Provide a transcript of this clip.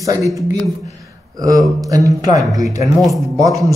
Decided to give an incline to it, and most bathrooms.